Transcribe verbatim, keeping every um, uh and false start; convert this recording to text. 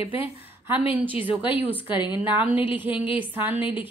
पे हम इन चीज़ों का यूज़ करेंगे। नाम नहीं लिखेंगे, स्थान नहीं लिखेंगे।